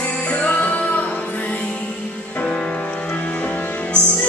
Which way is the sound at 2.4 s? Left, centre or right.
Centre.